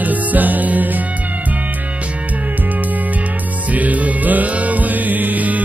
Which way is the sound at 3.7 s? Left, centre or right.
Right.